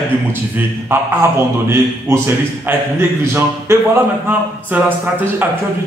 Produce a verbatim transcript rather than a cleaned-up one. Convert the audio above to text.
Démotivé, à abandonner au service, à être négligent. Et voilà maintenant, c'est la stratégie actuelle du